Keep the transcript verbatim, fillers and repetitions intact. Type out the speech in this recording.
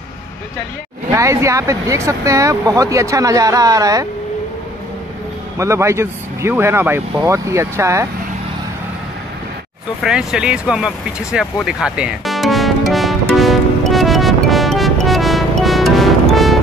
तो चलिए गाइस यहाँ पे देख सकते हैं बहुत ही अच्छा नज़ारा आ रहा है, मतलब भाई जो व्यू है ना भाई बहुत ही अच्छा है। तो फ्रेंड्स चलिए इसको हम पीछे से आपको दिखाते हैं।